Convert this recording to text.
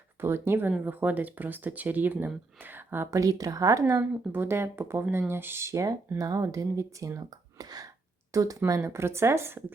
В полотні він виходить просто чарівним. Палітра гарна, буде поповнення ще на один відтінок. Тут в мене процес.